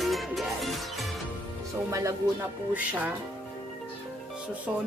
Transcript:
Ayan. So, malago na po siya. So,